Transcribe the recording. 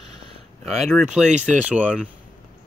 Now, I had to replace this one.